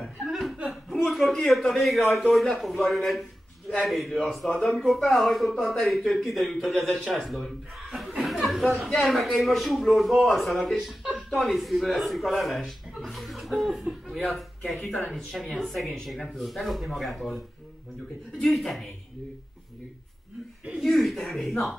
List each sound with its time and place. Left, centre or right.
0.0 s chuckle: centre
0.7 s a sound: centre
1.1 s speech: centre
8.2 s chatter: centre
8.6 s a man's voice: centre
18.4 s speech: centre
20.8 s speech: centre